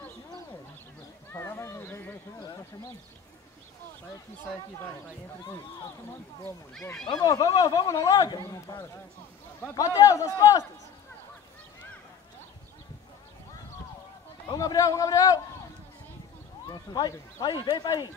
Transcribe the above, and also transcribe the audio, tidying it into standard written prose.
Não, parar vai chamando. Sai aqui, vai, entra aqui. Boa, amor, boa, amor. Vamos, vamos, vamos, não larga. Matheus, as costas. Vamos, Gabriel, vamos, Gabriel. Vai, vai, vem, vai.